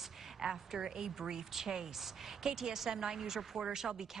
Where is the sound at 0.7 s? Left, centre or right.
Centre.